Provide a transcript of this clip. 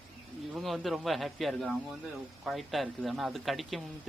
இவங்க வந்து ரொம்ப ஹாப்பியாக இருக்காங்க. அவங்க வந்து குவைட்டாக இருக்குது. ஆனால் அது கடிக்கும்.